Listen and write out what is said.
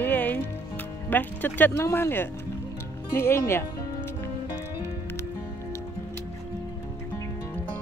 អីបេះចិត្តចិត្តហ្នឹងមកនេះនេះអីនេះ។